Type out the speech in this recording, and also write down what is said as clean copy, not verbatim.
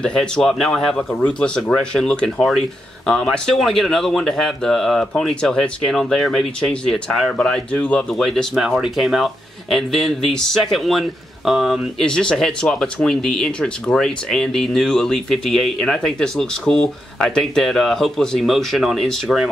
The head swap. Now I have like a Ruthless Aggression looking Hardy. I still want to get another one to have the ponytail head scan on there, maybe change the attire, but I do love the way this Matt Hardy came out. And then the second one is just a head swap between the entrance greats and the new Elite 58, and I think this looks cool. I think that Hopeless Emotion on Instagram